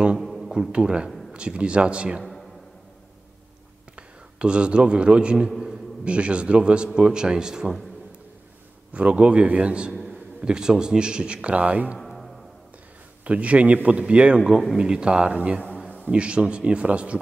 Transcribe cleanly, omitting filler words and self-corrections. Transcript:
Kulturę, cywilizację. To ze zdrowych rodzin bierze się zdrowe społeczeństwo. Wrogowie więc, gdy chcą zniszczyć kraj, to dzisiaj nie podbijają go militarnie, niszcząc infrastrukturę.